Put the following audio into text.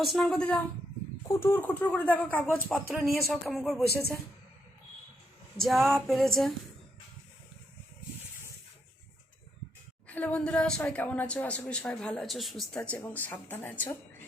স্নান করতে যাও। খুটুর খুটুর করে দেখো কাগজপত্র নিয়ে সব কেমন করে বসেছে, যা পেরেছে। হ্যালো বন্ধুরা, সবাই কেমন আছো? আশা করি সবাই ভালো আছো, সুস্থ আছো এবং সাবধানে আছো।